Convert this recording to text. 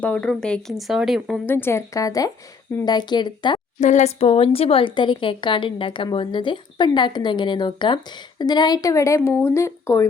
പൗഡറും ബേക്കിംഗ് സോഡയും ഒന്നും ചേർക്കാതെ ഉണ്ടാക്കിയെടുത്ത നല്ല സ്പോഞ്ച് പോലത്തെ ഒരു കേക്കാണ് ഉണ്ടാക്കാൻ പോകുന്നത്. അപ്പോൾ ഉണ്ടാക്കുന്നത് എങ്ങനെ നോക്കാം. അതിനായിട്ട് ഇവിടെ 3 കോഴി.